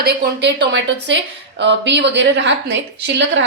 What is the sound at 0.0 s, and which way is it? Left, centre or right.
Speech, right.